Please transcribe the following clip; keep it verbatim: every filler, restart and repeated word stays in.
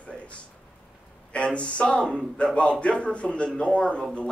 Face. And some that, while different from the norm of the